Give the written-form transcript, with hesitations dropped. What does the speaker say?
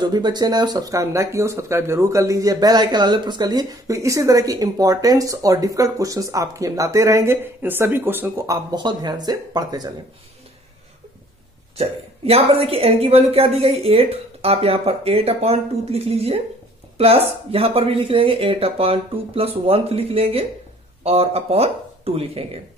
जो भी बच्चे ना सब्सक्राइब ना किए हो सब्सक्राइब जरूर कर लीजिए, bell icon all press कर लीजिए, क्योंकि इसी तरह की इंपॉर्टेंट्स और डिफिकल्ट क्वेश्चंस आपके हम लाते रहेंगे। इन सभी क्वेश्चन को आप बहुत ध्यान से पढ़ते चलें। चलिए यहां पर देखिए n की वैल्यू क्या दी गई 8, आप यहां पर 8/2 लिख लीजिए, प्लस यहां पर भी लिख लेंगे 8/2 प्लस 1 लिख लेंगे और अपॉन 2 लिखेंगे।